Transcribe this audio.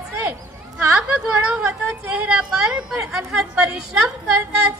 છે. થાક ઘણો હતો ચહેરા પર, પણ અનહદ પરિશ્રમ કરતા.